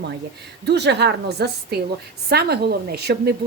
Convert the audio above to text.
Дуже гарно застило. Саме головне, щоб не було.